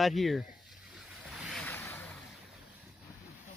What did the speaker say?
Right here.